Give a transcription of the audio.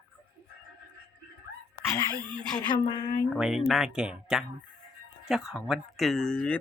อะไรถ่ายทำไม ทำไมหน้าแก่จัง เจ้าของวันเกิด